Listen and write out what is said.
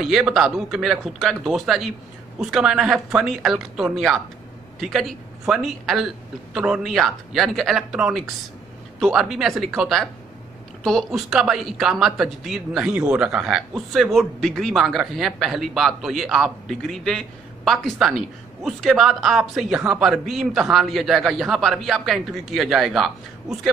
ये बता दूं कि मेरा खुद का एक दोस्त है जी, उसका मायना है फ़नी इलेक्ट्रॉनियात, ठीक है जी, फ़नी इलेक्ट्रॉनियात यानी कि इलेक्ट्रॉनिक्स, तो अरबी में ऐसे लिखा होता है। तो उसका भाई इकामा तजदीद नहीं हो रखा है, उससे वो डिग्री मांग रहे हैं। पहली बात तो ये, आप डिग्री दें पाकिस्तानी, उसके बाद आपसे यहाँ पर भी इम्तिहान लिया जाएगा, यहाँ पर भी आपका इंटरव्यू किया जाएगा। उसके